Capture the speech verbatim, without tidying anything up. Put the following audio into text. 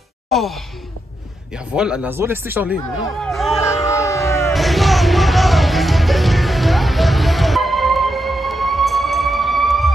Oh. Jawohl, Alter, so lässt sich doch leben, oder?